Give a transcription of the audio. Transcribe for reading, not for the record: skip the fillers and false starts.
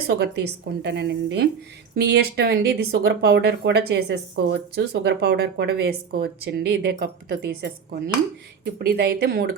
Sugar తీసుకుంటానండి. మీ ఇష్టం అండి, ఇది షుగర్ పౌడర్ కూడా చేసేసుకోవచ్చు, షుగర్ పౌడర్ కూడా వేసుకోవచ్చండి ఇదే కప్పుతో తీసేసుకొని. ఇప్పుడు ఇదైతే 3